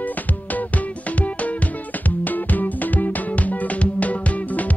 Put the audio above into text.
(no speech)